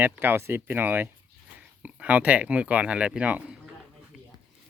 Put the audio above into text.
เมตร 90 พี่น้องเอ้ย เฮาแทกมื้อก่อนหั่นแหละพี่น้อง